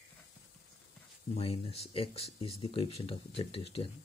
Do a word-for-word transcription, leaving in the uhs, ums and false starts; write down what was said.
Minus x is the coefficient of z raised to n.